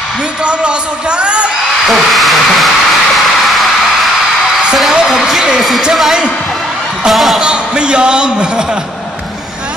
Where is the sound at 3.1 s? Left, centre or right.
Centre.